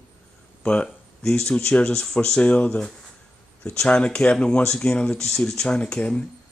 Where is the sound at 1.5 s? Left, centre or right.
Left.